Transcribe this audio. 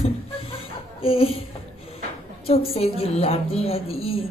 Çok sevgililer, dünyada iyi.